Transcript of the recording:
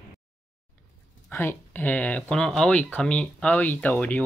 はい、この青い紙、青い板を利用。